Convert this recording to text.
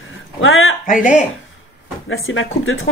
Voilà. Allez. Là, c'est ma coupe de